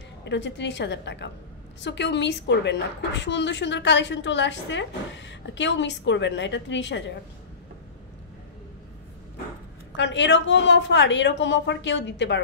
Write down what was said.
এটা হচ্ছে 30,000 টাকা। সো কেউ মিস করবেন না, খুব সুন্দর সুন্দর কালেকশন চলে আসছে, কেউ মিস করবেন না। এটা 30,000, কারণ এরকম অফার কেউ দিতে পারবে।